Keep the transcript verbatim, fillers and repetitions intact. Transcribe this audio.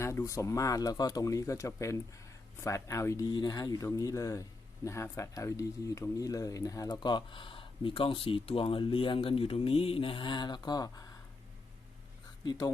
ดูสมมาตรแล้วก็ตรงนี้ก็จะเป็น แฟลช แอล อี ดี นะฮะอยู่ตรงนี้เลยนะฮะแฟลช แอล อี ดี จะอยู่ตรงนี้เลยนะฮะแล้วก็ มีกล้องสี่ตัวเรียงกันอยู่ตรงนี้นะฮะแล้วก็ ที่ตรง